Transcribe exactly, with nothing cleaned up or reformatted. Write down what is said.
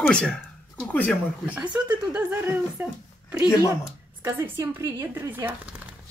Куся, Кукуся, Маркуся. А что ты туда зарылся? Привет. Где мама? Скажи всем привет, друзья.